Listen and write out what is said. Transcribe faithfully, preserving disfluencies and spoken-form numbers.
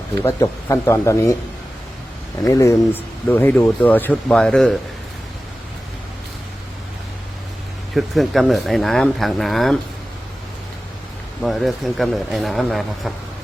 ถือว่าจบขั้นตอนตอนนี้ อันนี้ลืมดูให้ดูตัวชุด boiler ชุดเครื่องกำเนิดไอ้น้ำถังน้ำ boiler เครื่องกำเนิดไอ้น้ำนะครับ